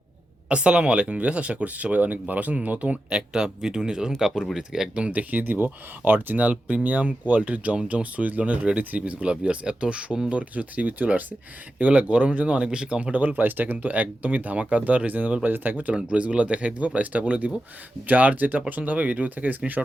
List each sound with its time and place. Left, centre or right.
0.4 s speech: right
4.9 s speech: right
5.3 s speech: right